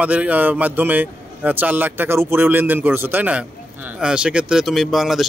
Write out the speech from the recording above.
আমাদের মাধ্যমে 4 লাখ টাকার উপরেও লেনদেন করেছো, তাই না? হ্যাঁ। সেক্ষেত্রে তুমি বাংলাদেশ।